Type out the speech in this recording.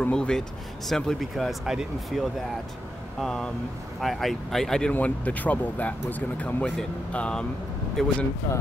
Remove it simply because I didn't feel that I didn't want the trouble that was going to come with it. It wasn't.